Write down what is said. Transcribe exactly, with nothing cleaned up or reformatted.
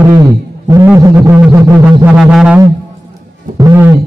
उन्नाइस प्रमुख जांसारा।